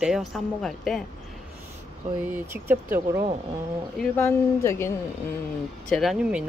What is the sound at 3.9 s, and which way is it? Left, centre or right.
A woman's voice, centre.